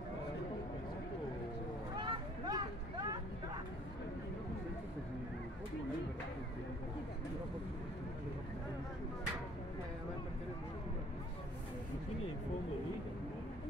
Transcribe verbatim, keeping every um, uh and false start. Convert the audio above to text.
Quindi in fondo lì.